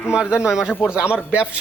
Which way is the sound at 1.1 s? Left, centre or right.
Right.